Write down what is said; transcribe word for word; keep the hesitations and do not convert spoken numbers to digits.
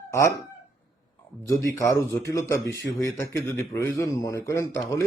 আর যদি কারো জটিলতা বেশি হয়ে থাকে, যদি প্রয়োজন মনে করেন তাহলে।